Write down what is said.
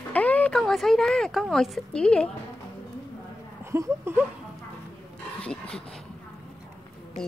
Ê, con ngồi xoay ra, con ngồi xích dưới vậy.